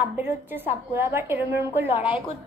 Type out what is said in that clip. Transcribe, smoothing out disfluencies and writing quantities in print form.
সাপ বেরোচ্ছে, সাপগুলো আবার এরম এরম করে লড়াই করছে।